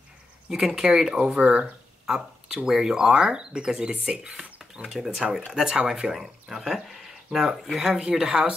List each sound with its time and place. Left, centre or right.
0.5 s speech: centre
4.8 s speech: centre
6.1 s speech: centre
7.3 s speech: right
7.8 s speech: centre